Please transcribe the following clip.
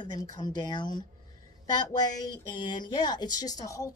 Of them come down that way. And yeah, it's just a whole